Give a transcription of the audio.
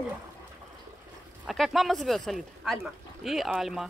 А как мама зовется, Лид? Альма. И Альма.